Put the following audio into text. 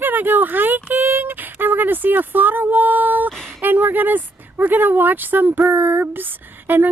We're gonna go hiking, and we're gonna see a waterfall, and we're gonna watch some burbs, and we're